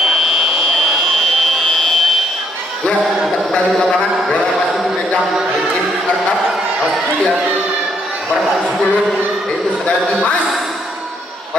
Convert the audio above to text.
Ya, kita kembali ke lapangan. Bola masih dipegang oleh tim startup Australia. Nomor 10 yaitu Saudara Dimas.